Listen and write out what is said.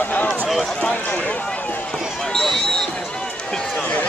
No, it's not.